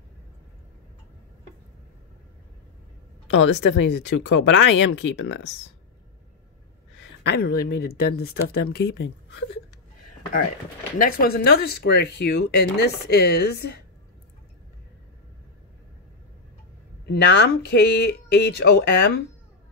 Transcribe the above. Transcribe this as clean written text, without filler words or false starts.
Oh, this definitely needs a two coat, but I am keeping this. I haven't really made a dent in stuff that I'm keeping. All right, next one's another square hue, and this is Nom, K-H-O-M.